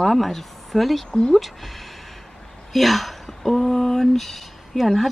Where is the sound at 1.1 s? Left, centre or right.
Left.